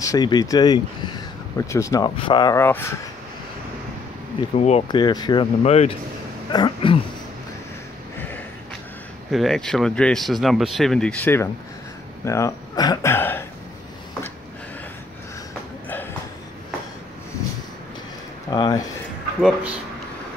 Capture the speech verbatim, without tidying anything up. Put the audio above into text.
C B D, which is not far off. You can walk there if you're in the mood. The actual address is number seventy-seven. Now, I, whoops.